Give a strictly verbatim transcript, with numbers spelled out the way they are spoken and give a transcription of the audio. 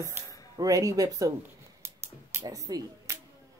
Reddi-wip soap. Let's see.